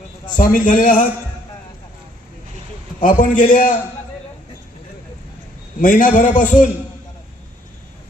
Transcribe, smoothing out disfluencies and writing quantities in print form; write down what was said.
सामील झालेले आहात. आपण गेल्या महिनाभरापासून.